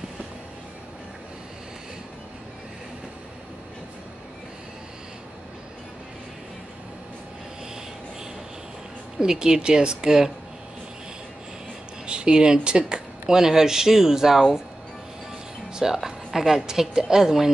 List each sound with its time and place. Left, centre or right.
9.2 s speech: centre
12.1 s speech: right
15.7 s speech: centre